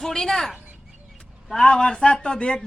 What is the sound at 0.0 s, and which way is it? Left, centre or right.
Speech, centre.